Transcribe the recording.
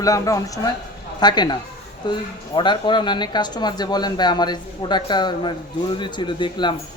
আমরা অনেক সময় থাকে না, তো অর্ডার করা অনেক কাস্টমার যে বলেন ভাই আমার এই প্রোডাক্টটা আমার জরুরি ছিল, দেখলাম।